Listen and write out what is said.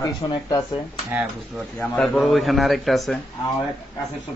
পিছনে একটা আছে। হ্যাঁ, বুঝতে পারছি। আমার তারপর ওইখানে আরেকটা আছে। আমার এক কাছের।